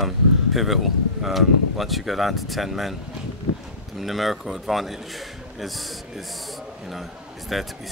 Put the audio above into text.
Pivotal. Once you go down to 10 men, the numerical advantage is there to be